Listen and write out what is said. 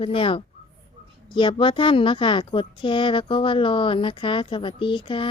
พิ่นแล้ว เกียบว่าท่านนะคะ กดแชร์แล้วก็ว่ารอนะคะ สวัสดีค่ะ